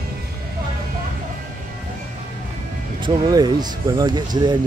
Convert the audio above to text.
The trouble is, when I get to the end